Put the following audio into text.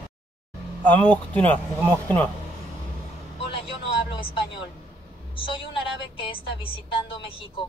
Amo ojtuna, amo ojtuna. Hola, yo no hablo español. Soy un árabe que está visitando México.